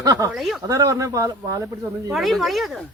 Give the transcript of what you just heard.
പൊളയും. അതാരാ പറഞ്ഞ പാലെ പിടിച്ച് ഒന്നും ചെയ്യില്ല. പൊളയും, പൊളയും അത്.